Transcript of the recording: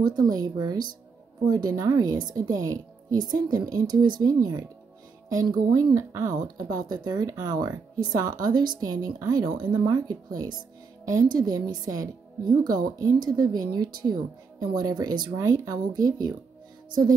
With the laborers for a denarius a day, he sent them into his vineyard. And going out about the third hour, he saw others standing idle in the marketplace. And to them he said, "You go into the vineyard too, and whatever is right I will give you." So they